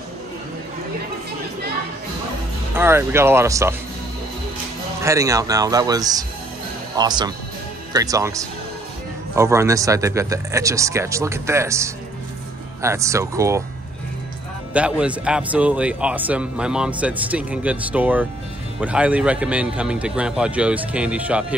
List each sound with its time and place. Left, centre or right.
2.7 s speech: centre
5.0 s speech: centre
14.7 s a man's voice: centre